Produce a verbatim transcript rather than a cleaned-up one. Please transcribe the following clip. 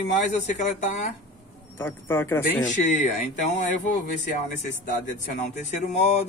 Mas eu sei que ela tá, tá, tá bem cheia. Então eu vou ver se há uma necessidade de adicionar um terceiro modo.